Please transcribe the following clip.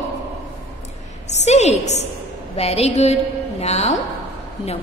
6. Very good. Now, number.